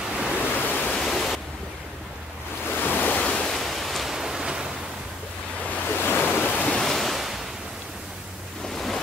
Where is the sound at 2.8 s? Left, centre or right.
Left.